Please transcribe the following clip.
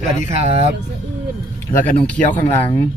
สวัสดีครับ แล้วก็น้องเคี้ยวข้างหลัง.